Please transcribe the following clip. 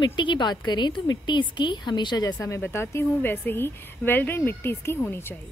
मिट्टी की बात करें तो मिट्टी इसकी हमेशा जैसा मैं बताती हूँ वैसे ही वेल ड्रेन मिट्टी इसकी होनी चाहिए।